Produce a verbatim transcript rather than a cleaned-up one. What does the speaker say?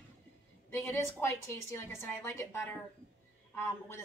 It is quite tasty. Like I said, I like it better um, with a